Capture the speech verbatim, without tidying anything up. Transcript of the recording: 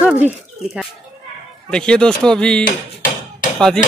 अभी दिखा। देखिए दोस्तों, अभी आदि।